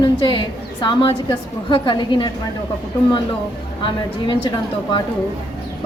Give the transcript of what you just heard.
నుంచే సామాజిక స్పృహ కలిగినటువంటి ఒక కుటుంబంలో ఆమె జీవించడంతో పాటు.